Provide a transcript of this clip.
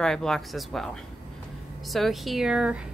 Blocks as well. So here